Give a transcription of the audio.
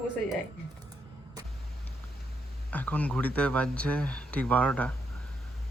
বসে যায়। এখন ঘড়িতে বাজছে ঠিক 12টা।